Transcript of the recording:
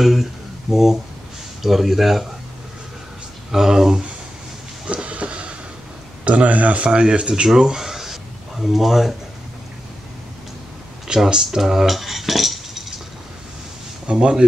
Two more, gotta get out. Don't know how far you have to drill. I might just, I might leave.